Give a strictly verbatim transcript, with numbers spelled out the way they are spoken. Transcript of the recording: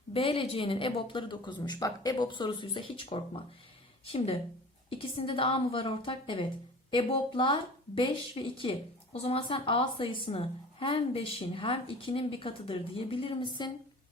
B ile C'nin EBOB'ları dokuzmuş. Bak, EBOB sorusuysa hiç korkma. Şimdi ikisinde de A mı var ortak? Evet. EBOB'lar beş ve iki. O zaman sen A sayısını hem beşin hem ikinin bir katıdır diyebilir misin?